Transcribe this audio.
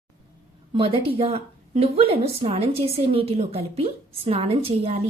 మొదటిగా నువ్వులను స్నానం చేసే నీటిలో కలిపి స్నానం చేయాలి.